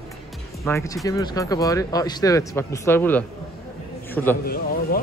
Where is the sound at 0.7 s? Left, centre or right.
Centre.